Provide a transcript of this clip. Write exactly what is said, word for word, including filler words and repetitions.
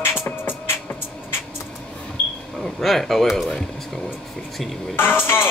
All right. Oh wait, wait, wait. Let's go wait. Continue with it.